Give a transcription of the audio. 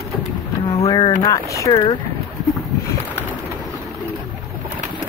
We're not sure.